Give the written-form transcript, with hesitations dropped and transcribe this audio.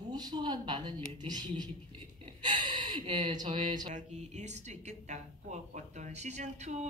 무수한 많은 일들이 예, 저의 이야기일 수도 있겠다. 꼭 어떤 시즌 2.